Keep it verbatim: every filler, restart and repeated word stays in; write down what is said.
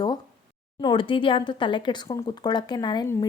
ಹೊಡೆದಿದ್ಯಾ ಅಂತ ತಲೆ ಕೆಡ್ಸ್ಕೊಂಡು ಕೂತ್ಕೊಳ್ಳೋಕ್ಕೆ ನಾನೇನು.